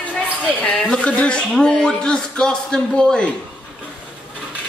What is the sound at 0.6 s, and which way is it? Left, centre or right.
A man's voice, centre.